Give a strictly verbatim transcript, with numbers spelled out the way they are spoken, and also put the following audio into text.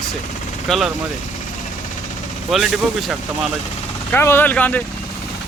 कलरमध्ये क्वालिटी बघू शकता मालाची. काय भाव जाईल कांदे?